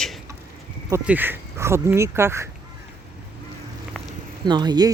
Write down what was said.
Po tych chodnikach. No,